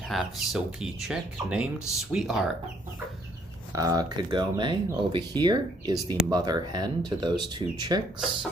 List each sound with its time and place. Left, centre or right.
0.1 s speech: centre
3.7 s speech: centre